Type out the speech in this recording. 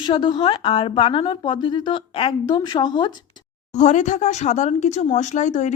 সুস্বাদু হয় আর বানানোর পদ্ধতি তো একদম সহজ। ঘরে থাকা সাধারণ কিছু মশলাই তৈরি।